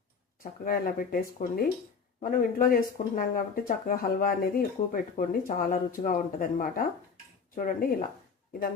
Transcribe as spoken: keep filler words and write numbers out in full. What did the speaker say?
చక్కగా ఇలా పెట్టేసుకోండి. మనం ఇంట్లో చేసుకుంటున్నాం కాబట్టి చక్కగా హల్వా అనేది ఎక్కువ పెట్టుకోండి, చాలా రుచిగా ఉంటుంది అనమాట. చూడండి ఇలా ఇదంతా.